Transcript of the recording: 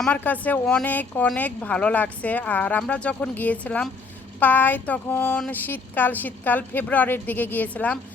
আমার কাছে অনেক অনেক ভালো লাগছে। আর আমরা যখন গিয়েছিলাম প্রায় তখন শীতকাল ফেব্রুয়ারির দিকে গিয়েছিলাম।